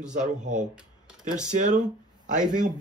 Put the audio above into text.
Usar o Hall. Terceiro, aí vem o